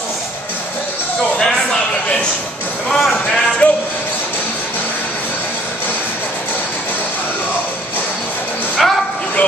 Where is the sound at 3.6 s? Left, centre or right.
Left.